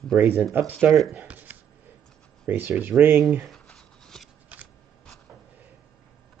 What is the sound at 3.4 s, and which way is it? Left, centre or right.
Writing, centre.